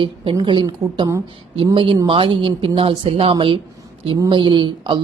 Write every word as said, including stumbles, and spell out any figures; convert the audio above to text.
பெண்களின் கூட்டம் இம்மையின் மாயையின் பின்னால் செல்லாமல் இம்மையில்.